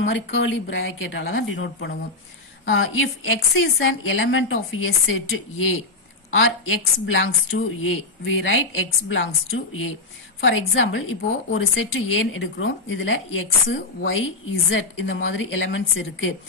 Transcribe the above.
மாதிரி கேர்லி பிராக்கெட்டால தான் டினோட் பண்ணுவோம். If x is an element of a set A or x belongs to A, we write x belongs to A. For example, இப்போ ஒரு set ஏன்னு எடுக்கிறோம். இதுல x, y, z இந்த மாதிரி எலமெண்ட்ஸ் இருக்கு.